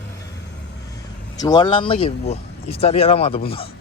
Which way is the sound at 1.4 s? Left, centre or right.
Centre.